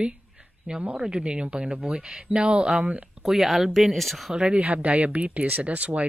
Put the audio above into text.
Nya mao ra jud ninyong panginabuhi. Now, Kuya Alvin is already have diabetes, so that's why.